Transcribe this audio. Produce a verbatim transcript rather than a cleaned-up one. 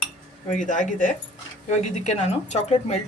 ಇವಾಗ ಇದಾಗಿದೆ. ಇವಾಗ ಇದಕ್ಕೆ ನಾನು ಚಾಕ್ಲೇಟ್ ಮೆಲ್ಟ್.